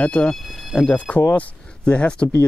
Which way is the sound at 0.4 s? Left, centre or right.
Centre.